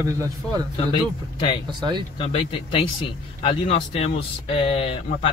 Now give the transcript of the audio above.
Lá de fora? Também dupla? Tem. Pra sair? Também tem sim. Ali nós temos uma